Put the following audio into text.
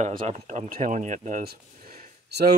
Does. I'm telling you it does. So